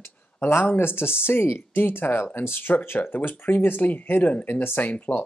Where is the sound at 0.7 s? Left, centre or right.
Left.